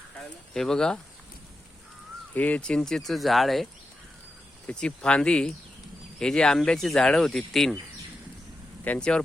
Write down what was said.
हे बघा, हे चिंचेचं झाड आहे, त्याची फांदी, हे जे आंब्याची झाडं होती तीन, त्यांच्यावर.